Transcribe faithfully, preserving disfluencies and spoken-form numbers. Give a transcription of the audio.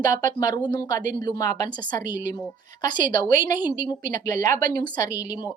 Dapat marunong ka din lumaban sa sarili mo. Kasi the way na hindi mo pinaglalaban yung sarili mo,